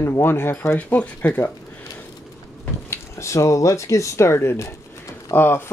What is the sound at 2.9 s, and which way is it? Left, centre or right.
Speech, left.